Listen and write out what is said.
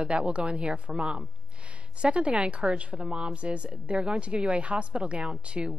That will go in here for mom. Second thing I encourage for the moms is they're going to give you a hospital gown to